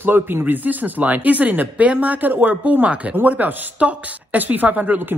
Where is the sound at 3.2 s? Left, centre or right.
Right.